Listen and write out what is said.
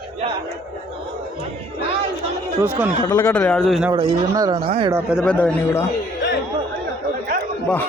చూసుకోండి, కట్టలు కట్టలు ఏడ చూసినా కూడా ఇవి ఉన్నారా ఇక్కడ పెద్ద పెద్దవన్నీ కూడా. బా.